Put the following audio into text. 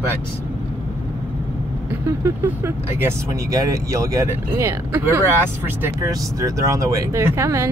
But I guess when you get it, you'll get it. Yeah. Whoever asked for stickers, they're on the way. They're coming.